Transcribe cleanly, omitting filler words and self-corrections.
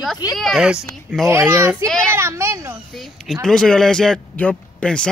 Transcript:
Yo sí era así. No, ella así, pero era menos. Sí. Incluso yo le decía, yo pensaba.